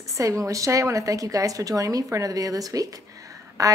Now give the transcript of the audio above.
Saving with Shay. I want to thank you guys for joining me for another video this week. I